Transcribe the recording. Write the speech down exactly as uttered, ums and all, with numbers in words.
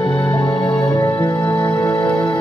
(no speech)